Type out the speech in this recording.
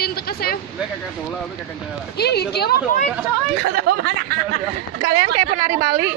Teu kasep. Ih, kieu mah poek coy. Kata mana? Kalian kayak penari Bali.